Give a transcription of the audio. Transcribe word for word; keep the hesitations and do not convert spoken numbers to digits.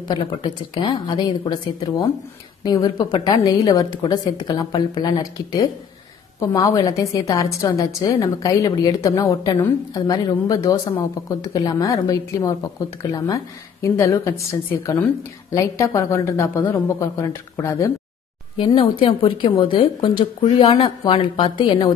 பேப்பரில் போட்டு வச்சுருக்கேன், அதையும் இது கூட சேர்த்துருவோம். நீங்கள் விருப்பப்பட்டால் நெய்யில் வறுத்து கூட சேர்த்துக்கலாம், பல்பெல்லாம் நறுக்கிட்டு. இப்போ மாவு எல்லாத்தையும் சேர்த்து அரைச்சிட்டு வந்தாச்சு. நம்ம கையில் இப்படி எடுத்தோம்னா ஒட்டணும். அது மாதிரி ரொம்ப தோசை மாவு பக்குவத்துக்கு இல்லாமல், ரொம்ப இட்லி மாவு பக்குவத்துக்கு இல்லாமல் இந்த அளவு கன்சிஸ்டன்சி இருக்கணும். லைட்டாக குறை குறைன்னு இருந்தால் போதும், ரொம்ப குறை குறைன்னு இருக்கக்கூடாது. எண்ணெய் ஊற்றி நம்ம பொரிக்கும் போது கொஞ்சம் குழியான வானல் பார்த்து எண்ணெய்.